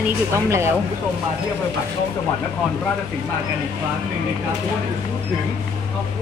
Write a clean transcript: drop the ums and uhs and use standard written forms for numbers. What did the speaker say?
นี่คือต้มแล้ว คุณผู้ชมมาที่อำเภอปากช่องจังหวัดนครราชสีมากันอีกครั้งหนึ่งนะครับพูดถึง